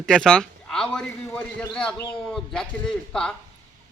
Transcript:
ವ್ಯತ್ಯಾಸ? ಆ ವರಿಗೆ ಈ ವರಿಗೆ ಅಂದರೆ ಅದು ಜಾತಿಲೇ ಇರ್ತಾ.